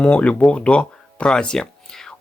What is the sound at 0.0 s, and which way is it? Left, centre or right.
Speech, left.